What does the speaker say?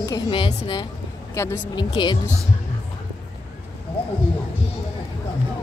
Quermesse, né? Que é dos brinquedos.